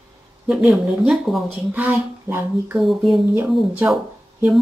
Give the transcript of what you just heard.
Nhược điểm lớn nhất của vòng tránh thai là nguy cơ viêm nhiễm vùng chậu, hiếm.